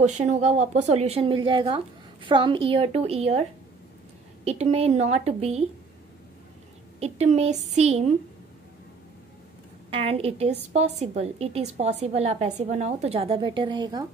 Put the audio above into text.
Question होगा वो आपको सॉल्यूशन मिल जाएगा। From year to year, it may not be, it may seem and it is possible. It is possible आप ऐसे बनाओ तो ज़्यादा बेटर रहेगा।